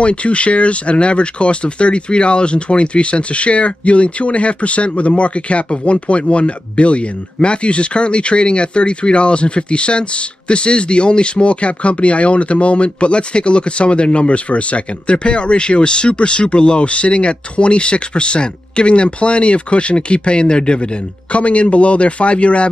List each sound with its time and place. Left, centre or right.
0.0 s speech: left
15.0 s speech: left
21.3 s speech: left